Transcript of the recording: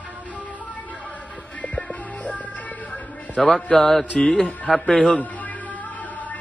Chào bác Chí HP Hưng.